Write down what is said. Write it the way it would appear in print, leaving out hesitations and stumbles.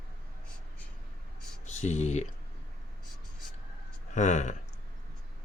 4 5